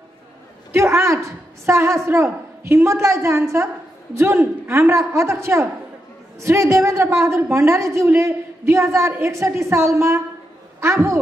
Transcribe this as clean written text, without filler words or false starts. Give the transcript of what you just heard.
त्यो आँट, साहस र हिम्मतलाई जान्छ जुन हाम्रा अध्यक्ष श्री देवेन्द्र बहादुर भण्डारीज्यूले 2061 सालमा आफू।